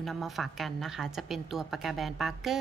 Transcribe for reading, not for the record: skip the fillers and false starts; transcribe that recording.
นำมาฝากกันนะคะ จะเป็นตัวปากกาแบรนด์ Parker